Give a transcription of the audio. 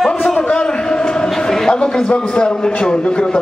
Vamos a tocar algo que les va a gustar mucho, yo creo.